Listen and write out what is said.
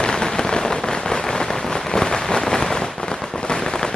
(no speech)